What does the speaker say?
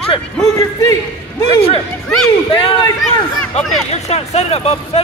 Trip. Move your feet. Move. Trip. Move. Get away first. Okay, your shot. Set it up, up. Set